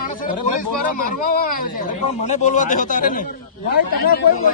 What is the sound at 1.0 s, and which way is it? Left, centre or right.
Speech, left.